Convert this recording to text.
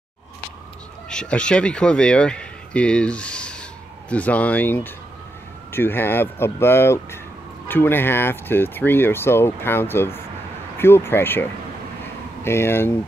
A Chevy Corvair is designed to have about 2.5 to 3 or so pounds of fuel pressure. And